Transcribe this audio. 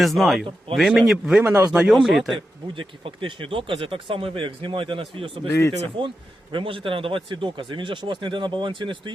Не знаю. Планшет. Ви мене ознайомлюєте? Відображати будь-які фактичні докази, так само і ви, як знімаєте на свій особистий Дивіться. телефон, ви можете надавати ці докази. Він же ж у вас ніде на балансі не стоїть.